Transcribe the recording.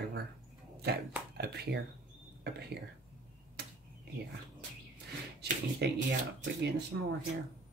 Over that up here, up here. Yeah. See anything? Yeah, we're getting some more here.